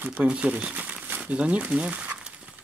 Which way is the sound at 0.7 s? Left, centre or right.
Right.